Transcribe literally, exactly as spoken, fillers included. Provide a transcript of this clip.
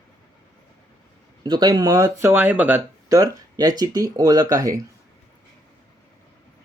जो काही महोत्सव आहे बघा, तर याची ती ओळख आहे.